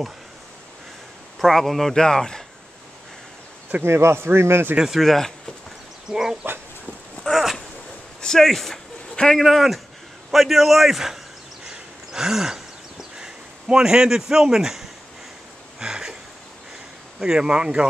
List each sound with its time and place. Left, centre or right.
1.4 s speech: centre
3.8 s speech: right
4.7 s speech: centre
5.0 s a man's voice: centre
6.0 s speech: centre
7.3 s speech: centre
9.1 s a sound: centre
9.4 s a man's voice: centre
11.6 s a sound: centre
13.2 s speech: centre
15.8 s a sound: centre
17.2 s speech: centre